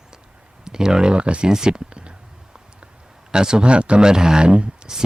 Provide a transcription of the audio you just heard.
ที่เราเรียกว่ากสิณ10อสุภกรรมฐาน